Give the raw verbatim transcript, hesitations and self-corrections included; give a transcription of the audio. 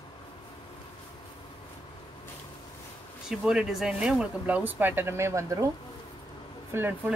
Shibori டிசைன்லேயே உங்களுக்கு blouse பேட்டர்னுமே வந்துடும். Full and full.